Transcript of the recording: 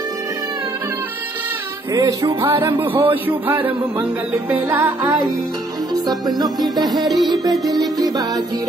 हे शुभारंभ हो शुभारंभ मंगल बेला आई, सपनों की डहरी पे दिल की बाजी।